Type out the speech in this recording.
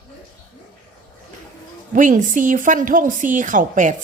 วิ่ง 4 ฟันธง 4 เข้า 8